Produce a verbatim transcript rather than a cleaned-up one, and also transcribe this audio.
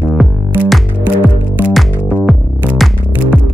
(no speech)